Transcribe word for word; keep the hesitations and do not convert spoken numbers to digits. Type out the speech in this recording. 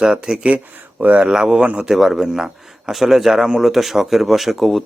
থেকে লাভবান হতে পারবেন না। আসলে যারা মূলত শখের বসে কবুতর।